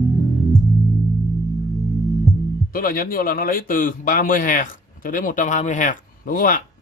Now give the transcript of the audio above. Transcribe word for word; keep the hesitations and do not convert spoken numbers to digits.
Tức là nhấn vô là nó lấy từ ba mươi hertz cho đến một trăm hai mươi hertz, đúng không ạ?